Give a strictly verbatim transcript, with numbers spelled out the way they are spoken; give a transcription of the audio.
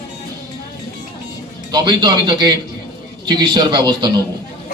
তবেই তো আমি তাকে চিকিৎসার ব্যবস্থা নেব।